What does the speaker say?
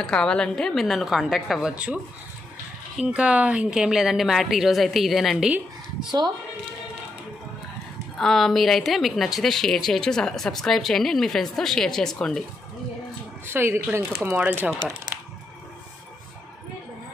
కావాలంటే మీరు నన్ను కాంటాక్ట్ అవ్వచ్చు. ఇంకేం లేదండి, మ్యాటర్ ఈరోజు అయితే ఇదేనండి. సో మీరైతే మీకు నచ్చితే షేర్ చేయొచ్చు, సబ్స్క్రైబ్ చేయండి అండ్ మీ ఫ్రెండ్స్తో షేర్ చేసుకోండి. సో ఇది కూడా ఇంకొక మోడల్ చౌకర్.